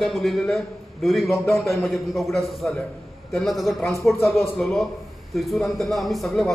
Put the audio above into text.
Time उलयलेले during lockdown टायमाचेर, तुमकां उगडास आसा जाल्यार, तेन्ना ताजो ट्रान्सपोर्ट चालू आसलेलो थंयसूर आनी तेन्ना आमी सगळे.